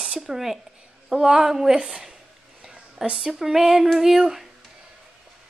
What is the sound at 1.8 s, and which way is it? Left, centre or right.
A woman's voice, right.